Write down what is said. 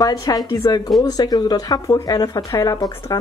Weil ich halt diese große Steckdose dort habe, wo ich eine Verteilerbox dran